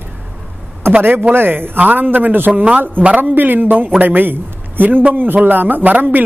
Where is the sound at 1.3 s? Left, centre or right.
Right.